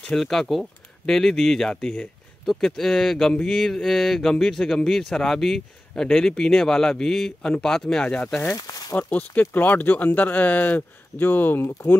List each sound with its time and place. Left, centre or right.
0.0 s speech: centre
2.6 s speech: centre
8.5 s speech: left
8.9 s speech: left